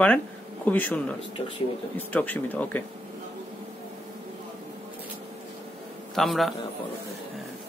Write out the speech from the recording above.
পারেন, খুবই সুন্দর। স্টক সীমিত। স্টক সীমিত। ওকে, তো আমরা।